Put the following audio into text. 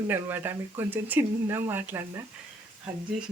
అనమాట. అందుకే కొంచెం చిన్న మాట్లాడినా, హగ్ చేసి.